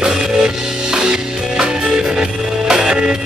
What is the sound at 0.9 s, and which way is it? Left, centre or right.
Music, right.